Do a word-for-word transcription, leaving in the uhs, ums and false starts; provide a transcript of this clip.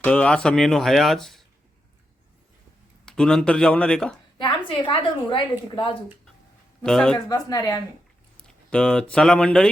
तर असा मेनू आहे आज. तू नंतर जेवणार आहे का? ते आमचं एक आदर राहिले तिकडं अजून, तर- संगच बसणार आहे आम्ही. तर चला मंडळी.